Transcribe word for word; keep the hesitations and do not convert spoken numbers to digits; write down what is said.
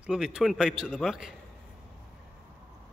Lovely twin pipes at the back.